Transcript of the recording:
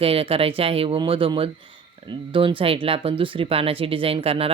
करायची आहे व मधोमध दोन साईडला आपण दुसरी पानाची डिझाईन करणार.